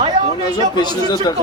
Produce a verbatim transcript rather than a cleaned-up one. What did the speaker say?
Ondan sonra peşinize takılır.